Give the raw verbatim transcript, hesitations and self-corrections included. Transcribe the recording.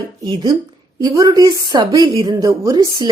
இது இவருடைய சபையில் இருந்த ஒரு சில.